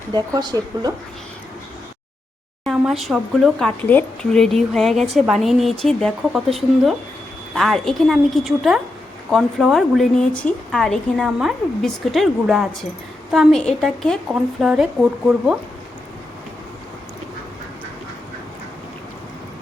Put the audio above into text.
দেখো শেপগুলো। আমার সবগুলো কাটলেট রেডি হয়ে গেছে, বানিয়ে নিয়েছি। দেখো কত সুন্দর। আর এখানে আমি কিছুটা কর্নফ্লাওয়ার গুলে নিয়েছি, আর এখানে আমার বিস্কুটের গুঁড়া আছে। তো আমি এটাকে কর্নফ্লাওয়ারে কোট করব।